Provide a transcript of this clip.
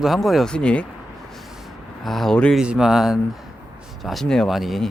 한 거예요, 순익. 아, 월요일이지만 좀 아쉽네요, 많이.